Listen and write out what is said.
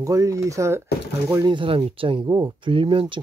안 걸린 사람 입장이고 불면증.